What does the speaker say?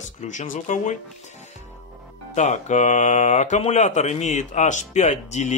Включен звуковой. Так, аккумулятор имеет аж 5 делений.